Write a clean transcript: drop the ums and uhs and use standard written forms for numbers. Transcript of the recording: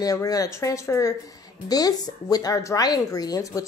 Then we're going to transfer this with our dry ingredients, which